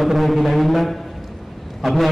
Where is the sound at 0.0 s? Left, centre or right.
Centre.